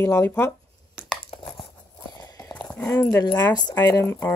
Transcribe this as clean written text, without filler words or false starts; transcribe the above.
Lollipop. And the last item are